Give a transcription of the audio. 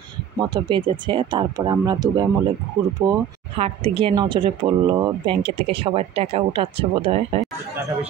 মতো বেজেছে। তারপর আমরা দুবাই মলে ঘুরবো। হাঁটতে গিয়ে নজরে পড়লো ব্যাংকে থেকে সবাই টাকা উঠাচ্ছে বোধহয়। টাকা বেশি।